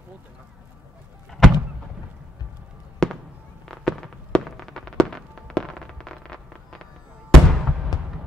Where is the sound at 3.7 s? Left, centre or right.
Centre.